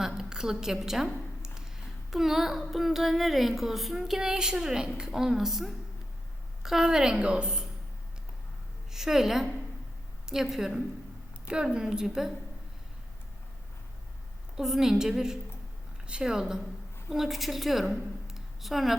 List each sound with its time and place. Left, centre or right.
0.0 s a sound: centre
2.0 s a woman's voice: centre
8.9 s a woman's voice: centre
14.5 s a woman's voice: centre